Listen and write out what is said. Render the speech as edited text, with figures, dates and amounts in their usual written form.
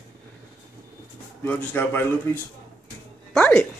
You just got to bite a little piece? Bite it.